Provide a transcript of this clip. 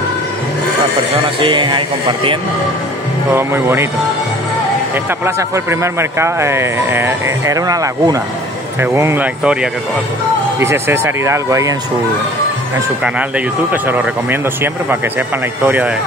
Las personas siguen ahí compartiendo, todo muy bonito. Esta plaza fue el primer mercado, era una laguna, según la historia que dice César Hidalgo ahí en su canal de YouTube, que se lo recomiendo siempre para que sepan la historia.